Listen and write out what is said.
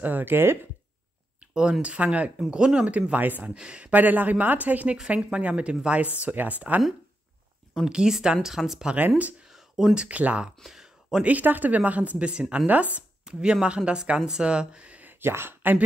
Gelb und fange im Grunde mit dem Weiß an. Bei der Larimar-Technik fängt man ja mit dem Weiß zuerst an und gießt dann transparent und klar. Und ich dachte, wir machen es ein bisschen anders. Wir machen das Ganze ja ein